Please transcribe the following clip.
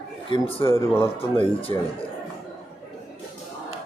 കിംസുകാർ വളർത്തുന്ന ഈച്ചയാണിത്.